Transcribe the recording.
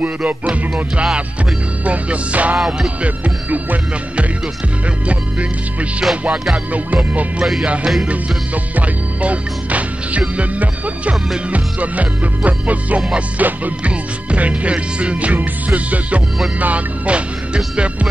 With a virgin on jive straight from the side with that voodoo and them gators. And one thing's for sure, I got no love for player haters and them white folks. Shouldn't have never turned me loose. I'm having breakfast on my 7 deuce, pancakes and juice in the dough for 9-4. It's that.